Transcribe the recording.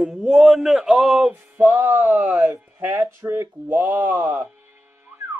1 of 5, Patrick Roy.